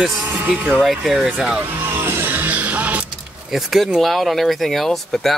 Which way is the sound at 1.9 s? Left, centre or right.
Right.